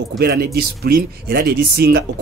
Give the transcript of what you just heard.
Okubeera ne discipline era lyerisinga.